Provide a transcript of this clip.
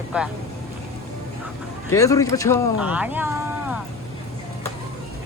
거야. 개소리 집어쳐. 아니야.